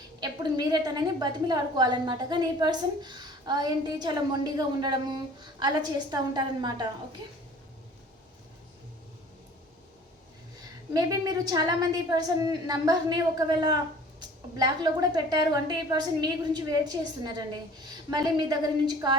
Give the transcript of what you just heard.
ఎప్పుడు మీరే తనని బతిమిలాడుకోవాలన్నమాట. కానీ ఈ పర్సన్ ఏంటి చాలా మొండిగా ఉండడము అలా చేస్తూ ఉంటారనమాట. ఓకే, మేబీ మీరు చాలామంది ఈ పర్సన్ నంబర్ని ఒకవేళ బ్లాక్లో కూడా పెట్టారు అంటే ఈ పర్సన్ మీ గురించి వెయిట్ చేస్తున్నారండి. మళ్ళీ మీ దగ్గర నుంచి కాల్.